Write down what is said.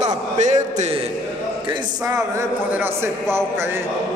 Tapete, quem sabe, né? Poderá ser palco aí.